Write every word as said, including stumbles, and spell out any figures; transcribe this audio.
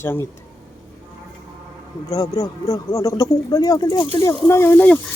Sangit. Bra, bra, bra. Bra, dako, dako, dali ah, dali ah, dali ah. Hinaya, hinaya.